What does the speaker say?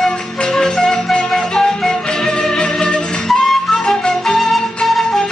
(no speech)